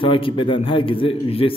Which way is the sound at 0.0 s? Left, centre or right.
Left.